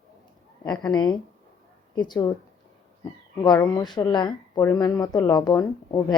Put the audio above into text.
এখানে কিছু গরম মশলা, পরিমাণ মতো লবণ ও।